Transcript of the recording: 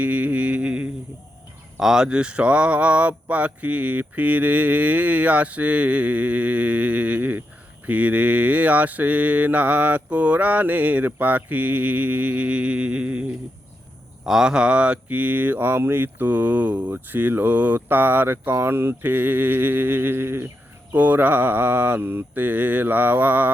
আজ সব পাখি ফিরে আসে, ফিরে আসে না কোরআনের পাখি। আহা কি অমৃত ছিল তার কণ্ঠে কোরআন তেলাওয়াত।